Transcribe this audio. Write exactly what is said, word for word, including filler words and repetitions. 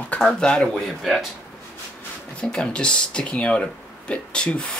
I'll carve that away a bit. I think I'm just sticking out a bit too